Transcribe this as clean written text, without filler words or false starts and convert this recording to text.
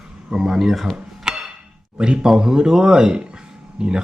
ประมาณนี้นะครับ ไปที่เป่าฮื้อด้วย นี่นะ